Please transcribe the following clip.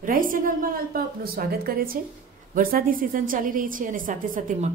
Rice ચેનલમાં અલ્પા આપનું સ્વાગત કરે છે. વરસાદની સિઝન ચાલી રહી છે અને સાથે સાથે.